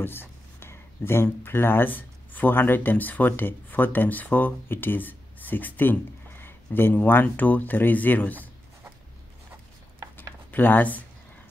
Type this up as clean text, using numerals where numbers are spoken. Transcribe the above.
Then plus 400 times 40, 4 times 4, it is 16. Then 1 2 3 zeros plus.